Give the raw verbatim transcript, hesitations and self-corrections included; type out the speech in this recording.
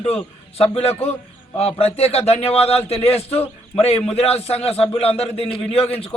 సభ్యులకు ఆ, ప్రత్యేక ధన్యవాదాలు తెలియజేస్తూ, మరి ముదిరాజు సంఘ సభ్యులందరూ దీన్ని వినియోగించుకో.